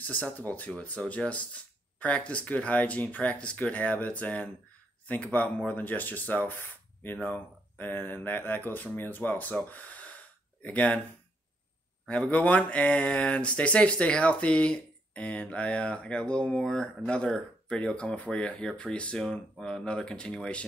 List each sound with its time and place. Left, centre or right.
0.0 s speech: left
9.7 s gasp: left
12.1 s speech: centre